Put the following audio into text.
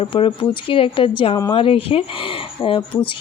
তারপরে পুচকির একটা জামা রেখে পুচকি।